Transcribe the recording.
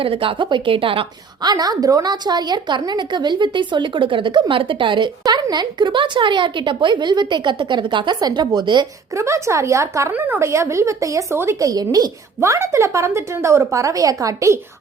போய் கேட்டாராம். ஆனா துரோணாச்சாரியார் கர்ணனுக்கு வில்வித்தை சொல்லிக் கொடுக்கறதுக்கு மறுத்துட்டாரு. கர்ணன் கிருபாச்சாரியார் கிட்ட போய் வில்வித்தை கத்துக்கிறதுக்காக சென்ற போது கிருபாச்சாரியார் கர்ணனுடைய வில்வித்தைய சோதிக்க எண்ணி வானத்துல பறந்துட்டு இருந்த ஒரு பறவையை காட்டி,